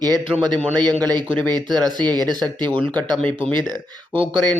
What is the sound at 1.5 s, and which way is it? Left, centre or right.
Speech, right.